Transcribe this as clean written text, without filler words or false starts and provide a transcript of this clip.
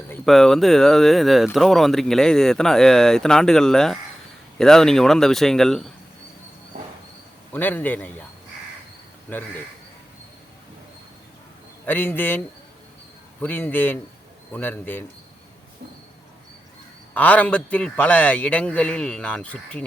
இப்போ வந்து அதாவது இந்த துறவரம் வந்திருக்கீங்களே, இது எத்தனை ஆண்டுகளில் ஏதாவது நீங்கள் உணர்ந்த விஷயங்கள்? உணர்ந்தேன் ஐயா, உணர்ந்தேன், அறிந்தேன், புரிந்தேன், உணர்ந்தேன். ஆரம்பத்தில் பல இடங்களில் நான் சுற்றினேன்.